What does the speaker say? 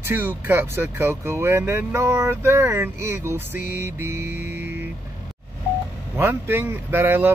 2 cups of cocoa and a Northern Eagle CD. One thing that I love